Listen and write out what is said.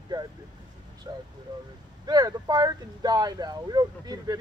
Goddamn piece of chocolate already. There, the fire can die now. We don't need it.